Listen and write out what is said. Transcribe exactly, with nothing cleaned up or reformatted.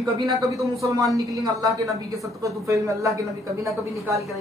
कभी ना कभी तो मुसलमान निकलेंगे अल्लाह के नबी के सदक़े तुफ़ैल में, अल्लाह के नबी कभी ना कभी निकाल के।